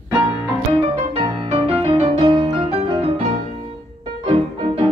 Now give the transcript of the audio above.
(no speech)